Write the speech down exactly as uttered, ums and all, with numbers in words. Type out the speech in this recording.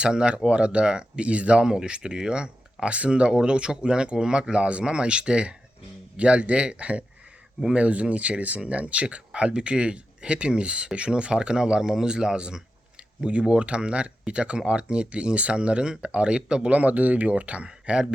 İnsanlar o arada bir izdiham oluşturuyor. Aslında orada çok uyanık olmak lazım ama işte gel de bu mevzunun içerisinden çık. Halbuki hepimiz şunun farkına varmamız lazım. Bu gibi ortamlar bir takım art niyetli insanların arayıp da bulamadığı bir ortam. Her